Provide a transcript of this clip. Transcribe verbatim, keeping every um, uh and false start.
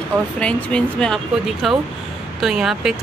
और French beans मैं आपको दिखाऊँ तो यहाँ पे।